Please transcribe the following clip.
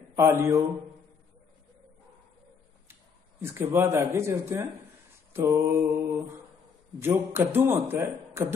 आलियो। इसके बाद आगे चलते हैं तो जो कद्दू होता है, कद्दू।